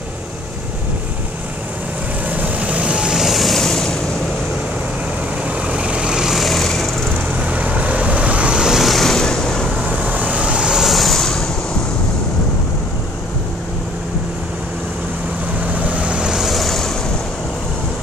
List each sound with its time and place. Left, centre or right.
2.2 s vehicle: right; by 4.0 s centre
5.7 s vehicle: centre
7.3 s vehicle: right; by 9.7 s centre
10.0 s vehicle: right; by 11.4 s centre
15.6 s vehicle: right; by 16.9 s centre